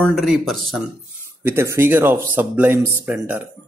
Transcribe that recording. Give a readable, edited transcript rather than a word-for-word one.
Extraordinary person with a figure of sublime splendor.